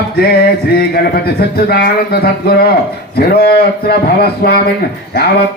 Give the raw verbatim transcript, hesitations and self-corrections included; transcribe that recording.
జయ శ్రీ గణపతి సచ్చిదానంద సద్గురు శిరోత్ర భవస్వామిన్ యావత్.